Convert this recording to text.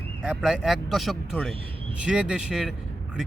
প্রায় এক দশক ধরে যে দেশের।